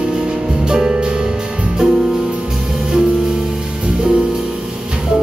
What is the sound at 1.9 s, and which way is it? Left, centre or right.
Music, centre.